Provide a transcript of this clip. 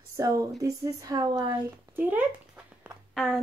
So this is how I did it. And